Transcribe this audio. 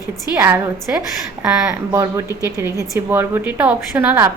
রেখেছি আর হচ্ছে বরবটি কেটে রেখেছি। বরবটিটা অপশনাল।